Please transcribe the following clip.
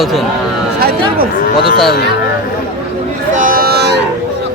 বলছেন? কত চাই উনি?